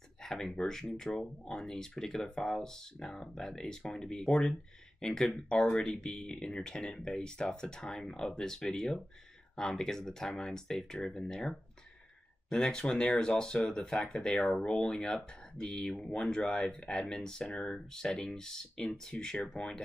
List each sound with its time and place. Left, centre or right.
0.2 s speech: centre